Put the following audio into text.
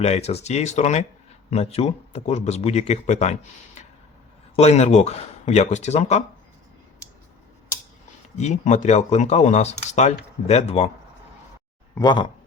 З цієї сторони на цю також без будь-яких питань. Liner lock в якості замка. І матеріал клинка у нас сталь D2. Вага.